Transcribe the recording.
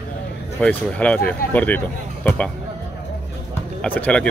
Oye, sube, jala batida, cortito, topa. Hace chala aquí.